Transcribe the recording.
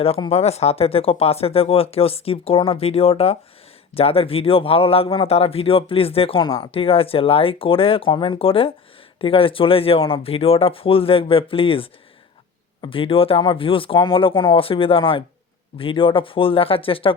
এরকমভাবে সাথে থেকো, পাশে থেকো, কেউ স্কিপ করো না ভিডিওটা। যাদের ভিডিও ভালো লাগবে না তারা ভিডিও প্লিজ দেখো না, ঠিক আছে? লাইক করে কমেন্ট করে, ঠিক আছে, চলে যেও না, ভিডিওটা ফুল দেখবে প্লিজ। ভিডিওতে আমার ভিউজ কম হলেও কোনো অসুবিধা নয়, ভিডিওটা ফুল দেখার চেষ্টা।